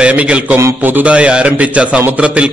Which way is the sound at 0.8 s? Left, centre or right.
Right.